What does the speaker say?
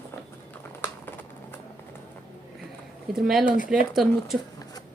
ಇದ್ರ ಮೇಲೆ ಒಂದು ಪ್ಲೇಟ್ ತಂದು ಮುಚ್ಚು.